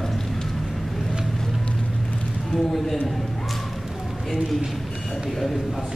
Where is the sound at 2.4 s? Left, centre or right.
Centre.